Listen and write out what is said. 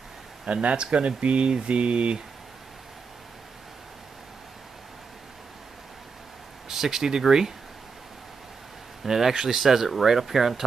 And that's going to be the 60 degree. And it actually says it right up here on top.